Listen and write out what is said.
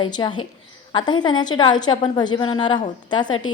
आहे. आता ही चण्याची डाळीची आपण भजी बनवणार आहोत. त्यासाठी.